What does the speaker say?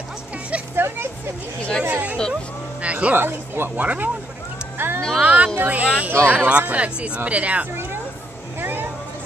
So nice to meet you. He likes it cooked. Cooked? What, watermelon? Broccoli. Oh, broccoli. Cooked, so you spit it out. Cerritos area?